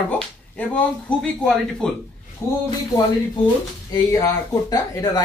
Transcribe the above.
এবং খুবই কোয়ালিটিফুল, খুবই কোয়ালিটিফুল এই কোটটা। এটা।